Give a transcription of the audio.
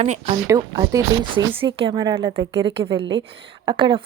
అని అంటూ అతిథి సీసీ కెమెరాల దగ్గరికి వెళ్ళి అక్కడ.